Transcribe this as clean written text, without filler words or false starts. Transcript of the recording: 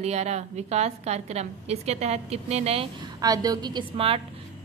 गलियारा विकास कार्यक्रम, इसके तहत कितने नए औद्योगिक स्मार्ट